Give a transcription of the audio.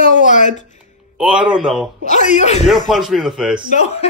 Know what? Oh, I don't know. You're going to punch me in the face. No.